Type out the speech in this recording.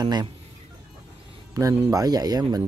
Anh em. Nên bởi vậy mình.